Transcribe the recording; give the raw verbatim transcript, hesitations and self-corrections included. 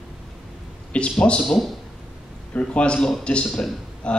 It's possible. It requires a lot of discipline. Uh,